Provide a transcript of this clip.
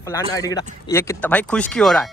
फलाना अड़ीगड़ा, ये कितना भाई खुश क्यों हो रहा है?